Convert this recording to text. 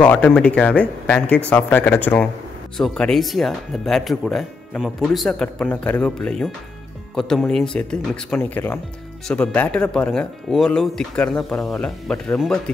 ஆட்டோமேட்டிக்காகவே பேன்கேக் சாஃப்டாக கிடச்சிரும். ஸோ கடைசியாக இந்த பேட்ரு கூட நம்ம பொடிசாக கட் பண்ண கருவேப்பிலையும் கொத்தமல்லியும் சேர்த்து மிக்ஸ் பண்ணிக்கலாம். ஸோ இப்போ பேட்டரை பாருங்கள், ஓரளவு திக்காக இருந்தால் பரவாயில்ல, பட் ரொம்ப